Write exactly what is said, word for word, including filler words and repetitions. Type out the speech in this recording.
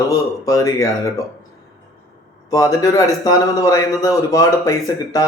അറിവ് പകരുകയാണ് കേട്ടോ. അപ്പോൾ അതിന്റെ ഒരു അടിസ്ഥാനം എന്ന് പറയുന്നത് ഒരുപാട് പൈസ കിട്ടാൻ.